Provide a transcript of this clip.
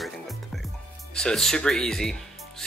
Everything but the bagel. So it's super easy.